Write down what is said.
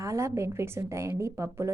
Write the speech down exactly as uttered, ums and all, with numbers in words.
చాలా బెనిఫిట్స్ ఉంటాయండి పప్పులో.